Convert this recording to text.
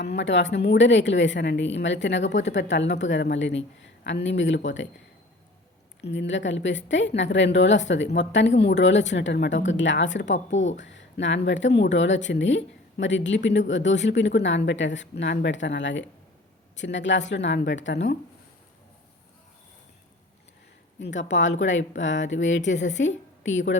అమ్మటి వాసన. 3 రేకులు వేసానండి. మళ్ళీ తినకపోతే పెద్ద తలనొప్పి కదా, మళ్ళీని అన్నీ మిగిలిపోతాయి. ఇందులో కలిపేస్తే నాకు 2 రోజులు వస్తుంది. మొత్తానికి 3 రోజులు వచ్చినట్టు అనమాట. ఒక గ్లాసుడు పప్పు నానబెడితే 3 రోజులు వచ్చింది. మరి ఇడ్లీ పిండి, దోశల పిండి కూడా నానబెడతాను. అలాగే చిన్న గ్లాసులో నానబెడతాను. ఇంకా పాలు కూడా అది వేడి చేసేసి టీ కూడా.